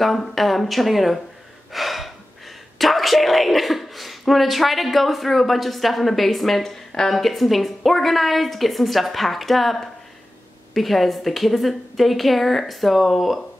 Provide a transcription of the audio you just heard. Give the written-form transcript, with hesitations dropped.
I'm trying to talk, Shaylene! I'm gonna try to go through a bunch of stuff in the basement, get some things organized, get some stuff packed up, because the kid is at daycare, so